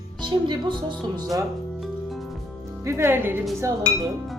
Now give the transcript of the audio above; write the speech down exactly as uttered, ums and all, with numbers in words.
Şimdi bu sosumuza biberlerimizi alalım.